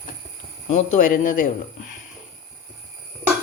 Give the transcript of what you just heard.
മൂത്ത് വരുന്നതേ ഉള്ളൂ.